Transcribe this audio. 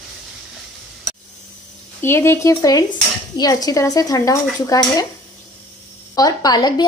ये देखिए फ्रेंड्स, ये अच्छी तरह से ठंडा हो चुका है और पालक भी।